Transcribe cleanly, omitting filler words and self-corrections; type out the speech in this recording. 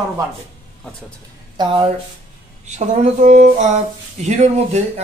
আরও বাড়বে। আচ্ছা আচ্ছা। আর সাধারণত হিরোর মধ্যে।